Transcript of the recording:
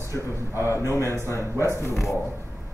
Strip of no man's land west of the wall.